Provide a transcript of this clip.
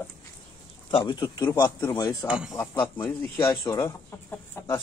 Tabii tutturup attırmayız, atlatmayız. 2 ay sonra.